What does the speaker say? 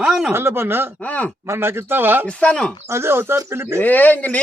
అవును. నల్ల పన్ను. మరి నాకు ఇస్తావా? ఇస్తాను. అదే ఒకసారి పిలిపి. ఏ ఇంక.